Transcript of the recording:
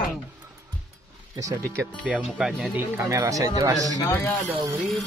Geser dikit biar mukanya di kamera saya jelas. Saya ada.